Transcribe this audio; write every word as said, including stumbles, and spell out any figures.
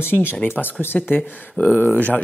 Signe, je savais pas ce que c'était. Euh,